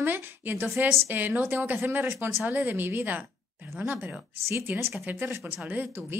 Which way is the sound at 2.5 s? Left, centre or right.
Right.